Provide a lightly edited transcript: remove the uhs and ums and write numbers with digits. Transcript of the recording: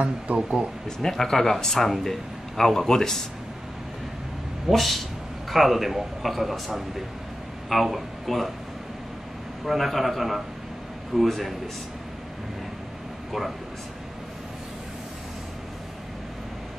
3と5 ですね。赤が3で青が5です。もしカードでも赤が3で青が5なら、これはなかなかな偶然です。ご覧ください。